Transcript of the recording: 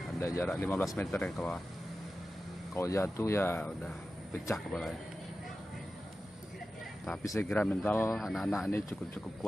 Ada jarak 15 meter yang ke bawah. Kalau jatuh ya udah pecah kepalanya. Tapi saya kira mental anak-anak ini cukup-cukup kuat.